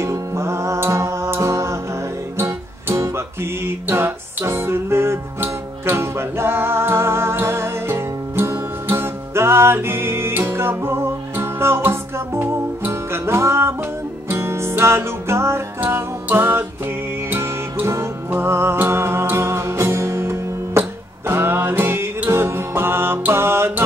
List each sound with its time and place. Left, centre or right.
0.0 s music: right